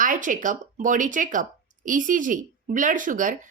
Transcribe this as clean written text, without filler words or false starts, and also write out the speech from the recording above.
Eye checkup, body checkup, ECG, blood sugar.